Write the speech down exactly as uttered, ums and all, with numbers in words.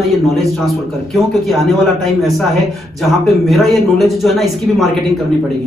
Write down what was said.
ये knowledge transfer कर। क्यों? क्योंकि आने वाला टाइम ऐसा है जहां पे मेरा ये नॉलेज जो है ना, इसकी भी मार्केटिंग करनी पड़ेगी।